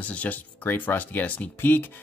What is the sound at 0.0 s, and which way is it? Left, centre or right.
Speech, left.